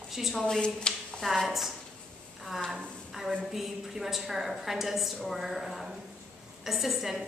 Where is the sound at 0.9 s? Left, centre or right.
Centre.